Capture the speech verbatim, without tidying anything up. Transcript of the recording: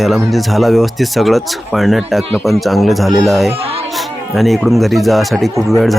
याला म्हणजे झाला व्यवस्थित सगळंच, पाळण्यात टाकणं पण चांगलं झालेलं आहे. आणि इकडून घरी जायसाठी खूप वेळ.